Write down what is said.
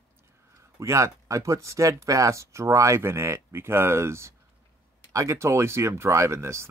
I put Steadfast Drive in it because I could totally see him driving this